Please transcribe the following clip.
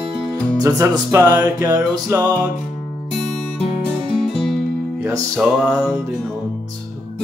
Trots alla sparkar och slag. Jag sa aldrig något.